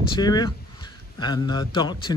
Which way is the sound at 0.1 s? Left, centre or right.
Centre.